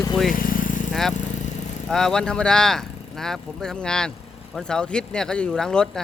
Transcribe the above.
คุย นะครับ วันธรรมดานะครับผมไปทำงานวันเสาร์อาทิตย์เนี่ยก็จะอยู่ล้างรถนะ